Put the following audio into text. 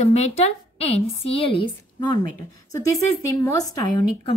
Metal and Cl is non-metal. So this is the most ionic.